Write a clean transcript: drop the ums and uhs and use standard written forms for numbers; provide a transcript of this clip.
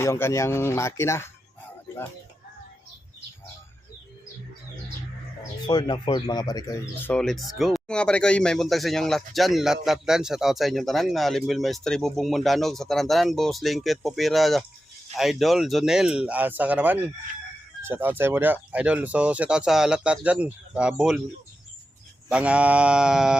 Yung kanyang makina. Di ba? Oh, Ford na Ford, mga parekoy. So let's go. Mga parekoy, may buntag sa inyong lahat dyan. Lahat-lahat dan. Shout out sa inyong tanan. Limbil Maestri, Bubong Mundanog sa tanan-tanan. Boss Lingkit, Popira, Idol, Jonel. Asa ka naman. Shout out sa imo dia, Idol. So shout out sa lahat-lahat dyan. Sa Bohol. Mga